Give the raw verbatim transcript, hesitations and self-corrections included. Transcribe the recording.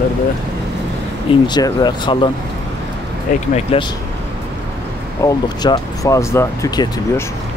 İnce ve kalın ekmekler oldukça fazla tüketiliyor.